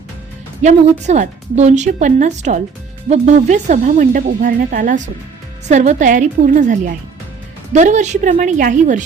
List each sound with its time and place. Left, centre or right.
0.6 s a woman's voice: right